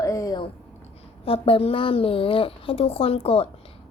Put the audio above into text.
เอง มาเป็นหน้านี้ให้ทุกคนกด